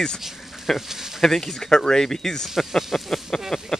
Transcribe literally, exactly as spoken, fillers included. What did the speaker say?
I think he's got rabies.